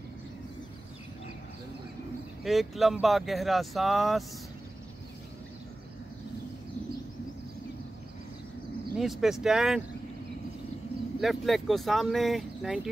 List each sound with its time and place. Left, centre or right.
2.4 s speech: centre
8.9 s speech: centre
11.1 s speech: centre